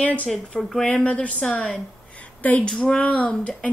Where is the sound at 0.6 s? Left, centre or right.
Centre.